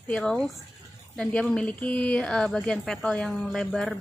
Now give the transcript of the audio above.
petals, dan dia memiliki bagian petal yang lebar.